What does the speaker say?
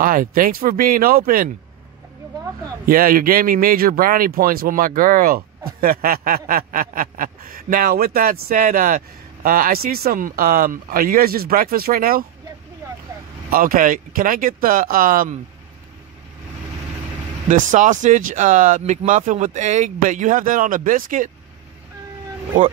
Hi, thanks for being open. You're welcome. Yeah, you gave me major brownie points with my girl. Now, with that said, I see some, are you guys just breakfast right now? Yes, we are, sir. Okay, can I get the sausage McMuffin with egg, but you have that on a biscuit? Or